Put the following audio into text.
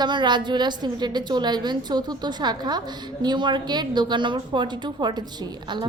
আমার রাজ জুয়েলার্স লিমিটেডে চলে আসবেন, চতুর্থ শাখা, নিউ মার্কেট, দোকান নম্বর 42, 43। আল্লাহ।